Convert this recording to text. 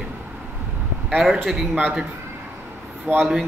Error checking method following.